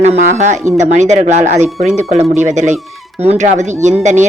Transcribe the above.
காரணமாக இந்த மனிதர்களால் அதை புரிந்து கொள்ள முடிவதில்லை. மூன்றாவது, எந்த